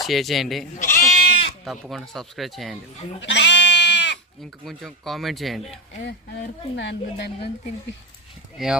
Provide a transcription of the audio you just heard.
Share చేయండి, తప్పకుండా subscribe చేయండి, ఇంకా కొంచెం కామెంట్ చేయండి. అది అరుపుతున్నాను, దాని గొంతు తినిపి.